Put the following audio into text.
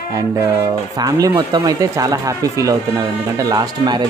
And family మొత్తం అయితే చాలా హ్యాపీ ఫీల్ అవుతున్నారు, ఎందుకంటే లాస్ట్ మ్యారేజ్.